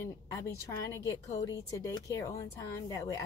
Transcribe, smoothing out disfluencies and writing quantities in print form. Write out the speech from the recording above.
I be trying to get Cody to daycare on time. That way I